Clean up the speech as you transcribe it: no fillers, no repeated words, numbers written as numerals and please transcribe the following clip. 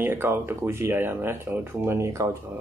Account တခုရှိရရမယ်။ကျွန်တော် True Money account ကျွန်တော်